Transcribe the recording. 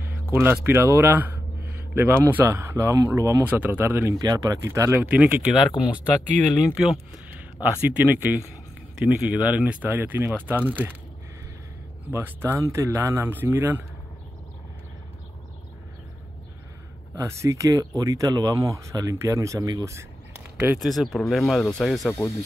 Con la aspiradora lo vamos a tratar de limpiar para quitarle. Tiene que quedar como está aquí de limpio, así tiene que quedar en esta área. Tiene bastante, bastante lana, si miran. Así que ahorita lo vamos a limpiar, mis amigos. Este es el problema de los aires acondicionados.